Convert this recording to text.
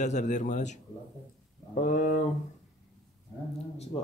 Are there, Maharaj? It's about